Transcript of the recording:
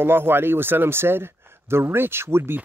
Alaihi Wasallam said, the rich would be